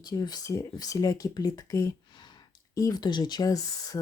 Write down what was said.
Всілякі плітки, і в той же час.